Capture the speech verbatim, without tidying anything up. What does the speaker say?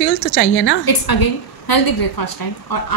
Fuel तो चाहिए ना। It's again healthy breakfast time और।